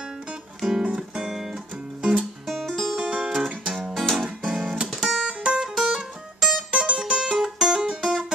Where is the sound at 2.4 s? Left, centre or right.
Centre.